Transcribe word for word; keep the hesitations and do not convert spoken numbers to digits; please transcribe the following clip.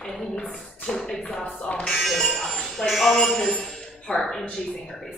And he needs to exhaust all of his options, like all of his heart in chasing her, basically.